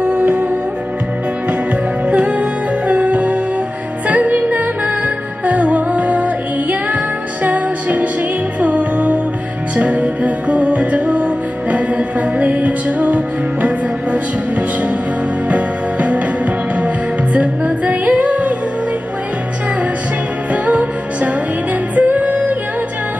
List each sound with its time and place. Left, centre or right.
0.0 s music: right
2.0 s music: right
15.4 s music: right
20.6 s music: right